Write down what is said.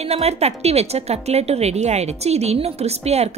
இந்த மாதிரி தட்டி வச்ச கட்லெட்டும் ரெடி ஆயிடுச்சு. இது இன்னும் கிறிஸ்பியாக இருக்க.